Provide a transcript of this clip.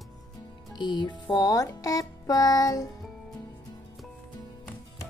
A for apple.